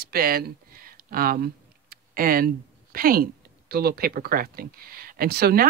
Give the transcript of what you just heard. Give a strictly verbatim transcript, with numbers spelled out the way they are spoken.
Spin, um, and paint, do a little paper crafting. And so now.